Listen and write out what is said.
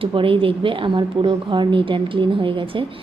একটু পরেই দেখবে আমার পুরো ঘর neat and clean হয়ে গেছে।